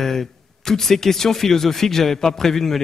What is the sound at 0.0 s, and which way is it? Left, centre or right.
Speech, centre.